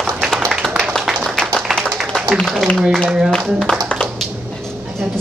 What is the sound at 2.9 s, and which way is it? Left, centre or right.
Speech, centre.